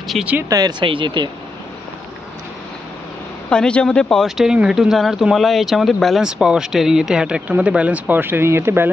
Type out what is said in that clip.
इंचीची tyre size येते आणि याच्यामध्ये पॉवर स्टेअरिंग भेटून जाणार तुम्हाला. याच्यामध्ये balance power steering येते. ह्या ट्रॅक्टरमध्ये balance power steering येते. बॅलन्स.